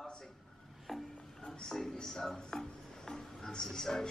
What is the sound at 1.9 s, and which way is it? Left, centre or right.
Music, centre.